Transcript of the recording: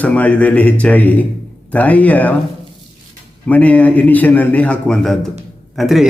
ಸಮಾಜದಲ್ಲಿ ಹೆಚ್ಚಾಗಿ ತಾಯಿಯ ಮನೆಯ ಇನಿಷಿಯಲ್ನಲ್ಲಿ ಹಾಕುವಂಥದ್ದು. ಅಂದರೆ.